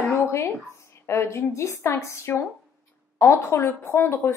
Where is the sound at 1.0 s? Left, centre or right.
Left.